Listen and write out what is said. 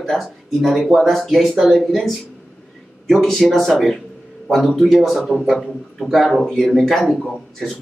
Inadecuadas y ahí está la evidencia. Yo quisiera saber, cuando tú llevas a tu carro y el mecánico se